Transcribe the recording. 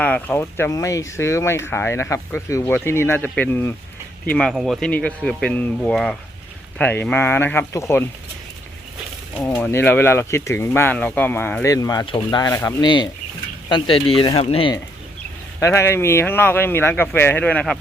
เขาจะไม่ซื้อไม่ขายนะครับ ก็คือวัวที่นี่น่าจะเป็นที่มาของวัวที่นี่ก็คือเป็นวัว ไถ่มานะครับ ทุกคน โอ้นี่เราเวลาเราคิดถึงบ้านเราก็มาเล่นมาชมได้นะครับ นี่ ท่านใจดีนะครับ นี่ แล้วท่านก็มีข้างนอกก็ยังมีร้านกาแฟให้ด้วยนะครับ